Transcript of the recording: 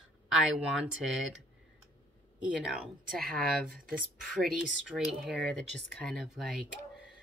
I wanted, you know, to have this pretty straight hair that just kind of like